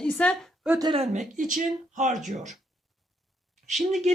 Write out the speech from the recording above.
ise ötelenmek için harcıyor. Şimdi